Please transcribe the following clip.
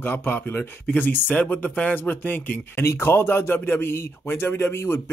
Got popular because he said what the fans were thinking, and he called out WWE when WWE would